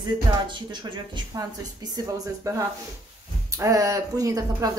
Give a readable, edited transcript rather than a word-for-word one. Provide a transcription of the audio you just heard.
Wizyta, dzisiaj też chodził jakiś pan, coś spisywał z SBH. Później tak naprawdę